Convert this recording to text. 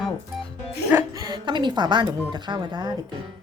า ถ้าไม่มีฝาบ้านเดี๋ยวงูจะเข้าอะจ้าเด็กๆ